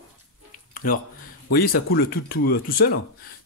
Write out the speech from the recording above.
Alors, vous voyez, ça coule tout seul.